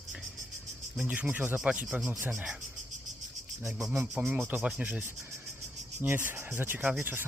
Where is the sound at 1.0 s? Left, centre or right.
Right.